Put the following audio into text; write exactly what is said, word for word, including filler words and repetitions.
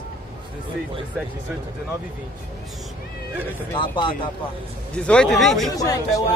dezesseis, dezessete, dezoito, dezenove e vinte. Tá pá, tá pá. dezoito e vinte?